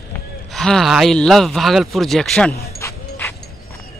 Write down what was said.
हाँ, I love Bhagalpur junction.